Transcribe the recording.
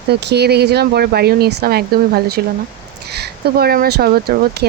তো খেয়ে দেখেছিলাম, পরে বাড়িও নিয়ে এসলাম, একদমই ভালো ছিল না। তো পরে আমরা শরবত টরবত খেলাম।